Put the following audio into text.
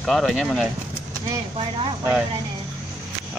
Có rồi nhé mọi người. Nè, quay đó, quay đây nè.